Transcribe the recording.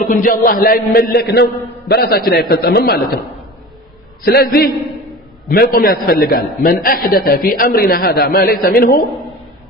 እንጂ አላህ ላይመለክ ነው፣ በራሳችን አይፈጸምም ማለት ነው። ስለዚህ መቆም ያስፈልጋል። መን አሕደተ ፊ አምሪና ሃዛ ማ ለይሰ ሚንሁ።